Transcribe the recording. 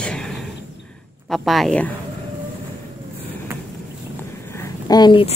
Papaya. And it's